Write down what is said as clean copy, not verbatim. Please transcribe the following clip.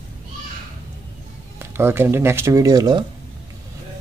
ఓకేనండి, నెక్స్ట్ వీడియోలో.